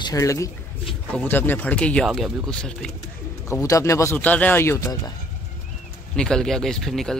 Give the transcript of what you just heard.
छड़ लगी, कबूतर अपने फड़ के ये आ गया बिल्कुल सर पे। कबूतर अपने बस उतर रहे हैं और ये उतर रहा है, निकल गया गैस, फिर निकल।